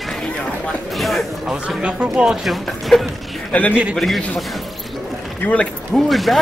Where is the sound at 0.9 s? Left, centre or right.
Centre.